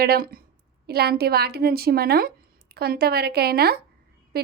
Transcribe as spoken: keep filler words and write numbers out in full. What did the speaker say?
ఇలాంటి వాటి నుంచి మనం కొంతవరకైనా.